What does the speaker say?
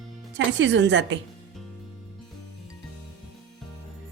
छान शिजून जाते.